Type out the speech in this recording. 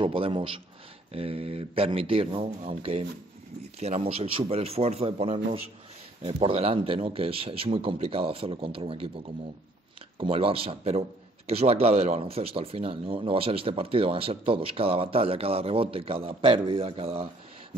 Lo podemos permitir, ¿no? Aunque hiciéramos el súper esfuerzo de ponernos por delante, ¿no? Que es muy complicado hacerlo contra un equipo como el Barça, pero que eso es la clave del baloncesto al final, ¿no? No va a ser este partido, van a ser todos, cada batalla, cada rebote, cada pérdida, cada